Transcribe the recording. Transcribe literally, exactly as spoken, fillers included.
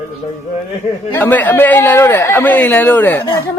အမေအမေအိမ်လဲလို့တဲ့အမေအိမ်လဲလို့တဲ့။